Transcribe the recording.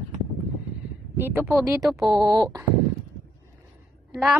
Dito po, dito po. Hala.